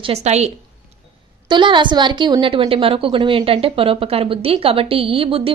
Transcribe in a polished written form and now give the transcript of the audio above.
చేస్తాయి. తులారాశి వారికి ఉన్నటువంటి మరొక గుణం ఏంటంటే పరోపకార బుద్ధి. కాబట్టి ఈ బుద్ధి